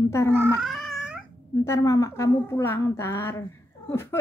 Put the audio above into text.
Ntar mama kamu pulang ntar.